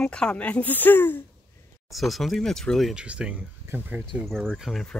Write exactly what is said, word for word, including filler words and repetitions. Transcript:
Comments. So something that's really interesting compared to where we're coming from.